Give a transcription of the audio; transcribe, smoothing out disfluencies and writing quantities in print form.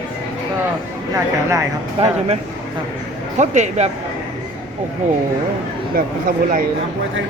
ก็น่าจะได้ครับ ได้ใช่ไหม ครับ เขาเตะแบบ โอ้โห แบบซามูไรนะ มวยไทย